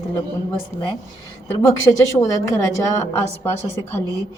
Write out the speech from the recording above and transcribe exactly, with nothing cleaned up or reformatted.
लपून बसलाय. तर भक्ष्याच्या शोधात घराच्या आसपास असे खाली.